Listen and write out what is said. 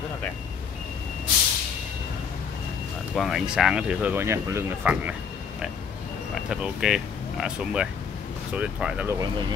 Rất là đẹp. Quang ánh sáng thì thôi các bác nhé, lưng là phẳng này. Đấy, ngoại thất ok. Mã số 10, số điện thoại Zalo của mình.